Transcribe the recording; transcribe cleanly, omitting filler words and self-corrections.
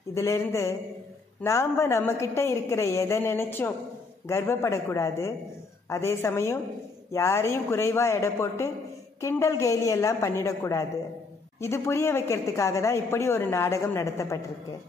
இதிலிருந்து நாம் நம்மக்கிட்ட இருக்கிற எதை நினைச்சும் கர்வப்படக்கூடாது. அதே சமயம் யாரையும் குறைவாக எடை போட்டு கிண்டல் கேலியெல்லாம் பண்ணிடக்கூடாது. இது புரிய வைக்கிறதுக்காக தான் இப்படி ஒரு நாடகம் நடத்தப்பட்டிருக்கு.